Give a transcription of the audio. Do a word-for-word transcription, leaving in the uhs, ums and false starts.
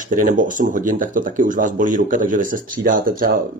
čtyři nebo osm hodin, tak to taky už vás bolí ruka, takže vy se střídáte třeba.